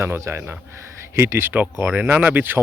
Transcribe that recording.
যায় না, heat stroke করে, নানাবিধ।